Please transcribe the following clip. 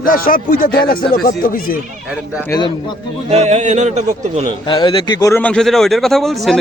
সব পুইতে দেয়া লাগছিল কত কিছু। এনার একটা বক্তব্য নয়। হ্যাঁ, ওই যে কি গরুর মাংস যেটা ওইটার কথা বলছেন?